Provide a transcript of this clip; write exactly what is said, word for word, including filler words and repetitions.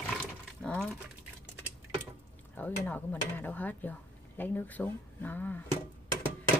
Đó, đổ vô nồi của mình ha, đổ hết vô, lấy nước xuống. Đó.